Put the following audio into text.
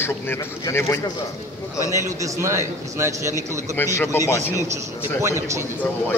Щоб не Мене люди знають і знають, що я ніколи Ми вже копійку не побачили. візьму чужу. Ти поняв чи ні?